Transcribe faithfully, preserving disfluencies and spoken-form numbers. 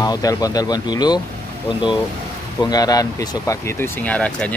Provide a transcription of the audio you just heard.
Mau telepon-telepon dulu untuk bongkaran besok pagi itu Singarajanya.